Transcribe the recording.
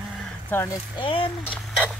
Turn this in.